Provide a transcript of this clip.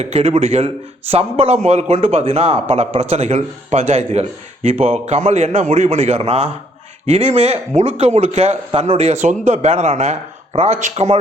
கெடுபிடிகள், சம்பளம் முதல் கொண்டு பார்த்தீங்கன்னா பல பிரச்சனைகள், பஞ்சாயத்துகள். இப்போ கமல் என்ன முடிவு பண்ணிக்காருன்னா, இனிமே முழுக்க முழுக்க தன்னுடைய சொந்த பேனரான ராஜ் கமல்.